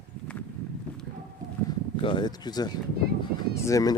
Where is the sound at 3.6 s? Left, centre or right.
Centre.